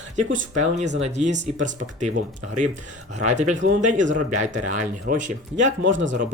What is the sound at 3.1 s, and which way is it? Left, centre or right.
Speech, right.